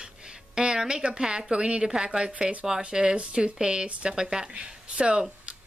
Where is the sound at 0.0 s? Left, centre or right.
Right.